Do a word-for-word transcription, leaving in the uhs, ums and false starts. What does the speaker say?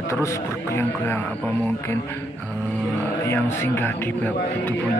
Terus bergoyang-goyang, apa mungkin uh, yang singgah di tubuhnya.